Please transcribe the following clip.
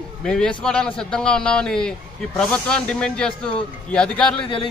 మేము వేసుకోవడానికి సిద్ధంగా ఉన్నామని ఈ ప్రభుత్వాన్ని డిమాండ్ చేస్తూ ఈ అధికారులకు తెలియ.